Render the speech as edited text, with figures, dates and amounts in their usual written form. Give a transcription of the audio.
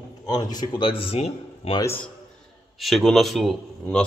Uma dificuldadezinha, mas chegou nosso